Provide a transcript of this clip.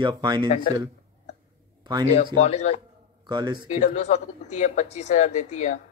या financial college college PWS वालों को देती है, 25,000 देती है।